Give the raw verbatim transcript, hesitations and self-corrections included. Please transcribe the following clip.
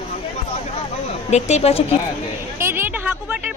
দেখতেই পাচ্ছ কি এই রেড হাকুবাটার।